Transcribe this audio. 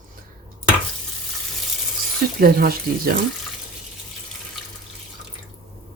Sütle haşlayacağım.